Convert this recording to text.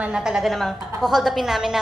Na talaga namang hold upin namin.